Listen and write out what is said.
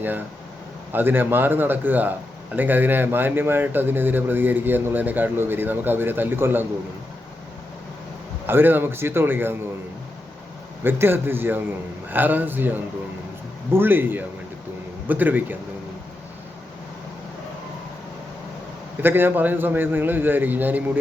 കഴിഞ്ഞാൽ അതിനെ മാറി നടക്കുക, അല്ലെങ്കിൽ അതിനെ മാന്യമായിട്ട് അതിനെതിരെ പ്രതികരിക്കുക എന്നുള്ളതിനെക്കാട്ടിലുപരി നമുക്ക് അവരെ തല്ലിക്കൊല്ലാൻ തോന്നും, അവരെ നമുക്ക് ചീത്ത വിളിക്കാൻ തോന്നും, വ്യക്തിഹത്യ ചെയ്യാൻ തോന്നും, ഹാരാസ് ചെയ്യാൻ തോന്നും, ബുള്ളി ചെയ്യാൻ വേണ്ടി തോന്നും, ഉപദ്രവിക്കാൻ തോന്നും. ഇതൊക്കെ ഞാൻ പറയുന്ന സമയത്ത് നിങ്ങൾ വിചാരിക്കും ഞാൻ ഈ മുടി